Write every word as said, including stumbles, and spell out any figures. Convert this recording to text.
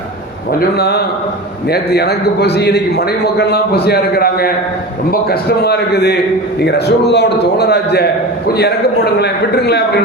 அவன் சொன்னா, நேற்று எனக்கு பசி, இன்னைக்கு மனைவி மக்கள்லாம் பசியா இருக்கிறாங்க, ரொம்ப கஷ்டமா இருக்குது, நீங்க ரசூலுல்லாவோட தோழராச்ச, கொஞ்சம் இறக்கப்படுங்களேன், விட்டுருங்களேன் அப்படின்னு.